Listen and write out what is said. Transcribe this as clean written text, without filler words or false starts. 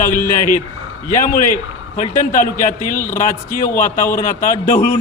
लागलेले आहेत. यामुळे फलटण तालुक्यातील राजकीय वातावरण आता ढवळून.